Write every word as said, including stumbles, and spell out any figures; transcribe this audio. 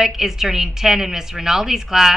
Is turning ten in Miss Rinaldi's class.